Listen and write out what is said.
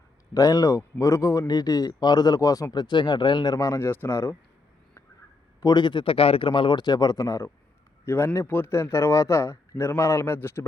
డ్రైన్లు మురుగు నీటి పారుదల కోసం ప్రత్యేకంగా డ్రైన్ల నిర్మాణం చేస్తున్నారు. పూడికతీత కార్యక్రమాలు కూడా చేపడుతున్నారు. ఇవన్నీ పూర్తయిన తర్వాత నిర్మాణాల మీద దృష్టి.